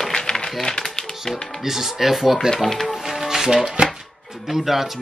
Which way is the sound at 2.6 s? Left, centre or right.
Centre.